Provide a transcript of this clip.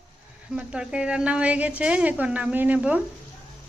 আমার তরকারি রান্না হয়ে গেছে, এখন নামিয়ে নেব।